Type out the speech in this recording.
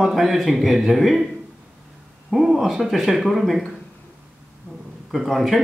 Համաձայնեցինք այդ ձևի ու ասաց, այս երկու օրը մենք կկանչենք։